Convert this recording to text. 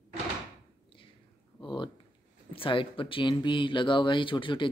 और साइड पर चेन भी लगा हुआ है, ये छोटे छोटे।